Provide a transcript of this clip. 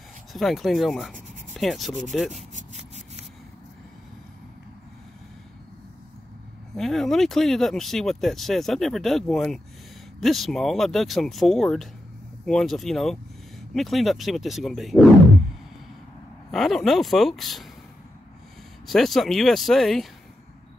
See if I can clean it on my pants a little bit. Yeah, let me clean it up and see what that says. I've never dug one this small. I've dug some Ford ones of, you know. Let me clean it up and see what this is going to be. I don't know, folks. It says something USA.